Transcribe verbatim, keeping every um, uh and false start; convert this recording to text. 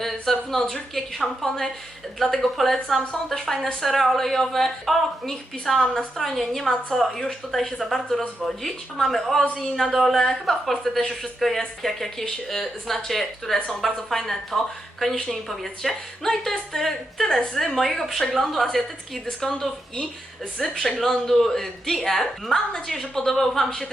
Zarówno odżywki, jak i szampony, dlatego polecam. Są też fajne sera olejowe. O nich pisałam na stronie, nie ma co już tutaj się za bardzo rozwodzić. Tu mamy Aussie na dole, chyba w Polsce też już wszystko jest, jak jakieś y, znacie, które są bardzo fajne, to koniecznie mi powiedzcie. No i to jest y, tyle z mojego przeglądu azjatyckich dyskontów i z przeglądu y, D M. Mam nadzieję, że podobał Wam się ten